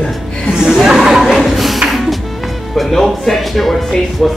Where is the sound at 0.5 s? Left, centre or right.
Centre.